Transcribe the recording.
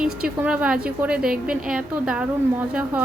মিষ্টি কুমড়া ভাজি করে দেখবেন এত দারুণ মজা হয়।